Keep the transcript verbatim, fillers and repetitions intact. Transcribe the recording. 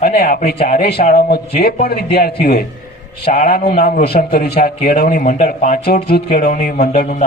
અને આપણી ચારેય શાળામાં જે પણ વિદ્યાર્થીઓએ શાળાનું નામ રોશન કર્યું છે, આ કેળવણી મંડળ, પાંચોટ જૂથ કેળવણી મંડળનું નામ.